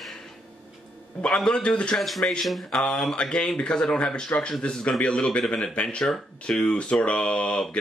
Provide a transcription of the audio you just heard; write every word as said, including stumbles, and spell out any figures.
I'm gonna do the transformation. Um, again, because I don't have instructions, this is gonna be a little bit of an adventure to sort of get